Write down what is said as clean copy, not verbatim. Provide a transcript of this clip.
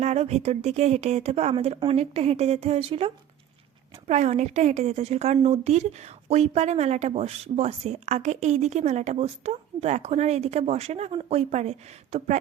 আরও ভেতর দিকে হেঁটে যেতে হবে। আমাদের অনেকটা হেঁটে যেতে হয়েছিল, প্রায় অনেকটা হেঁটে যেতে হয়েছিল, কারণ নদীর ওই পারে মেলাটা বসে। আগে এই দিকে মেলাটা বসতো, কিন্তু এখন আর এইদিকে বসে না, এখন ওই পারে। তো প্রায়।